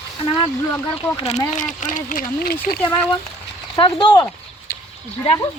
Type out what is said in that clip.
અને અમારા બ્લોગર કોક રમે કરે છે, રમી શું કહેવાય ઓન? સગડોળ. ઊભી રાખો.